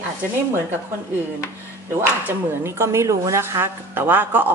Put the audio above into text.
อาจจะไม่เหมือนกับคนอื่น หรือว่าอาจจะเหมือนนี่ก็ไม่รู้นะคะ แต่ว่าก็ออก